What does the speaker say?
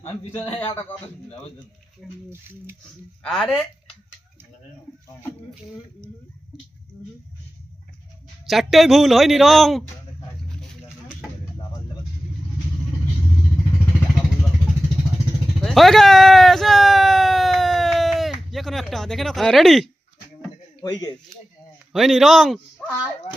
আমি পিছনে একটা কথা শুনলাম, বুঝলেন? আরে। চারটেই ভুল, হয়নি, রং। হয়ে গেছে। যে কোনো একটা দেখে নাও। রেডি? হয়ে গেছে। হয়নি, রং।